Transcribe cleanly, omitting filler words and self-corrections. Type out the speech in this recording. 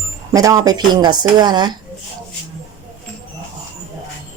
ไม่ต้องเอาไปพิงกับเสื้อนะ